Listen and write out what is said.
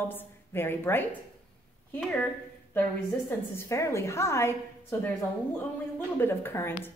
Very bright. Here, the resistance is fairly high, so there's only a little bit of current.